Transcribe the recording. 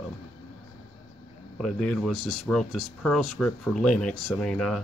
What I did was just wrote this Perl script for Linux. I mean, I